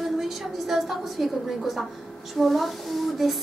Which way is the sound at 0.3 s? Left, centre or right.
Centre.